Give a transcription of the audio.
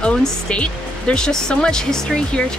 Own state. There's just so much history here to